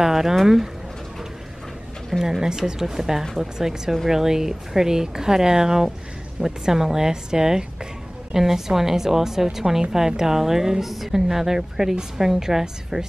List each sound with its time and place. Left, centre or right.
0.0 s speech: centre
2.2 s speech: centre